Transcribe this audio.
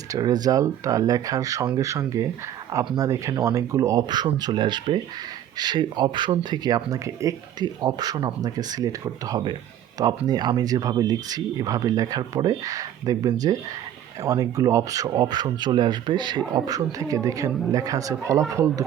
রেজাল্টটা লেখার সঙ্গে সঙ্গে আপনার এখানে অনেকগুলো অপশন চলে আসবে। সেই অপশন থেকে আপনাকে একটি অপশন আপনাকে সিলেক্ট করতে হবে। তো আমি যেভাবে লিখছি এভাবে লেখার পরে দেখবেন যে অনেকগুলো অপশন চলে আসবে। সেই অপশন থেকে দেখেন লেখা আছে ফলাফল।